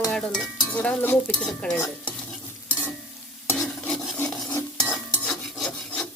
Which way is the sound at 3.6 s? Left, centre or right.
Centre.